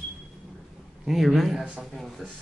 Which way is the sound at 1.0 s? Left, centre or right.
Centre.